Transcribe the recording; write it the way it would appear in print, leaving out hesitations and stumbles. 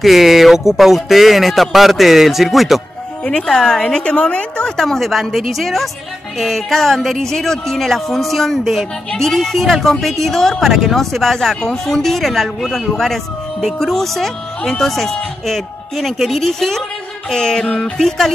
Que ocupa usted en esta parte del circuito? En este momento estamos de banderilleros. Cada banderillero tiene la función de dirigir al competidor para que no se vaya a confundir en algunos lugares de cruce. Entonces, tienen que dirigir, fiscalizar.